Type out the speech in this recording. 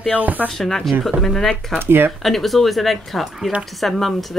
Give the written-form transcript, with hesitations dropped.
The old-fashioned actually put them in an egg cup. Yeah. And it was always an egg cup. You'd have to send mum to the